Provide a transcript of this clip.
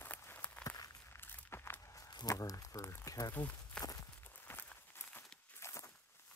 Or for cattle.